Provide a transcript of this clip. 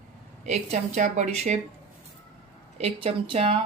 1 चमचा बडीशेप, 1 चमचा.